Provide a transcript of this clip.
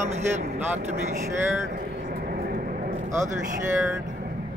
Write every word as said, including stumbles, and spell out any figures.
Some hidden, not to be shared, others shared.